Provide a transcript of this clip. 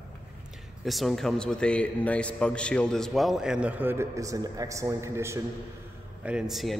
This one comes with a nice bug shield as well, and the hood is in excellent condition. I didn't see